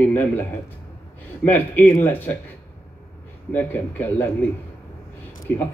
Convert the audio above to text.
Nem lehet, mert én leszek. Nekem kell lenni. Ki ha